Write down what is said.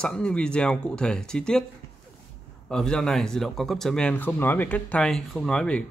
Sẵn những video cụ thể chi tiết. Ở video này, Di động cao cấp.vn không nói về cách thay, không nói về.